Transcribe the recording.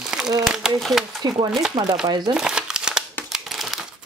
Welche Figuren nächstes Mal dabei sind.